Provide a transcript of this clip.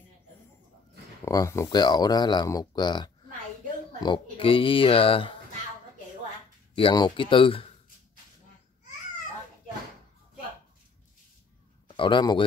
Wow, một cái ổ đó là một cái gần 1,4 kg. Ổ đó một.